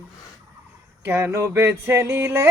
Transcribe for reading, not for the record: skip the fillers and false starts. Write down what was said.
কেন বেছে নিলে?